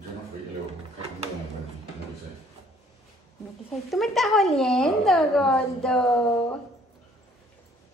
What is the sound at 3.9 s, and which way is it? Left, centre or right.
A woman's voice, centre.